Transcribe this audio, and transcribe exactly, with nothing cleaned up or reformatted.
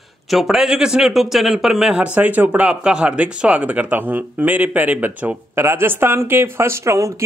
Chopra education YouTube channel पर मैं हरसहाय चोपड़ा आपका हार्दिक स्वागत करता हूं। मेरे प्यारे बच्चों, राजस्थान के फर्स्ट राउंड की।